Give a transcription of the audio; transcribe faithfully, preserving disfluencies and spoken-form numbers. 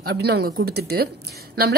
அப்படின்னு அவங்க கொடுத்துட்டு நம்மள.